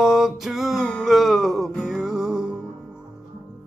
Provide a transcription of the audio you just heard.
To love you.